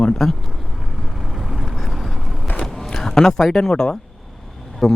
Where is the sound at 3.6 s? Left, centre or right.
Centre.